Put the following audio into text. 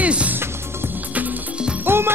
Uma.